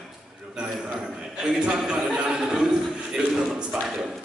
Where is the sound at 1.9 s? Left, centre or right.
Centre.